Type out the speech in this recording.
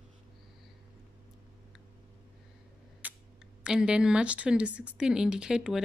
And then March 2016, indicate whether